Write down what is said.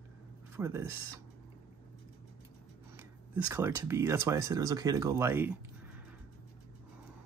for this color to be. That's why I said it was okay to go light.